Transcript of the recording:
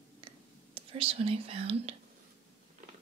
The first one I found.